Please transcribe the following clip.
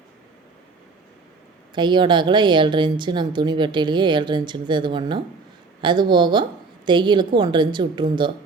கையோட அகலம் 7.5 இன்ச்சு, நம்ம துணி வெட்டையிலேயே 7.5 இன்ச்சுன்னு தான் இது பண்ணோம். அது போக தையலுக்கு 1.5 இன்ச்சு விட்டுருந்தோம்.